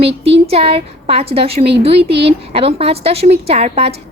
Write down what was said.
34, 5.23 এবং 5.45।